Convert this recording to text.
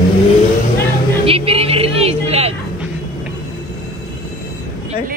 Не перевернись, блядь!